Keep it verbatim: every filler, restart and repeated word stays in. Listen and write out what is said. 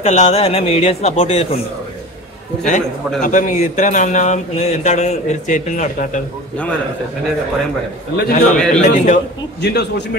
അല്ലാതെ തന്നെ medias support ചെയ്തിട്ടുണ്ട്. ഏഹ്? അപ്പം ഇത്ര നാളെ എന്താണ് ഒരു സ്റ്റേറ്റ്മെന്റ് നടത്താത്തത്? ഞാൻ വരാം, സ്റ്റേറ്റ്മെന്റ് പറയാൻ വരാം. അല്ല ജിന്റോ. ജിന്റോ സോഷ്യൽ.